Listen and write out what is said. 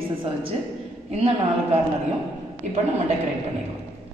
பீசஸை வச்சு இந்த 4 கார்னரையும் இப்போ நம்ம டெக்கரேட் பண்ணிடலாம்.